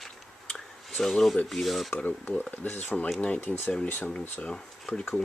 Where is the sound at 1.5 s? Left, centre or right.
Centre.